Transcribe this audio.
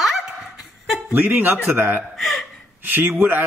Leading up to that, she would